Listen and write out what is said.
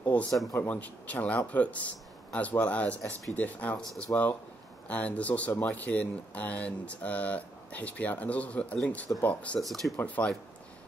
All 7.1 channel outputs, as well as SPDIF out as well. And there's also mic in and HP out, and there's also a link to the box. That's a 2.5.